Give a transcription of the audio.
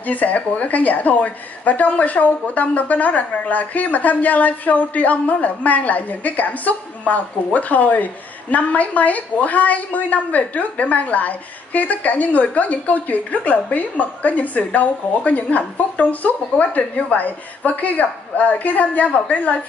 Chia sẻ của các khán giả thôi. Và trong bài show của Tâm, Tâm có nói rằng là khi mà tham gia live show Tri Âm á, là mang lại những cái cảm xúc mà của thời năm mấy mấy của 20 năm về trước để mang lại, khi tất cả những người có những câu chuyện rất là bí mật, có những sự đau khổ, có những hạnh phúc trong suốt một cái quá trình như vậy. Và khi tham gia vào cái live.